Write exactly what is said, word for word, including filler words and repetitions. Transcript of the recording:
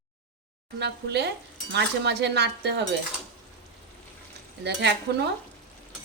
না খুলে মাঝে মাঝে নাড়তে হবে। দেখো এখনও।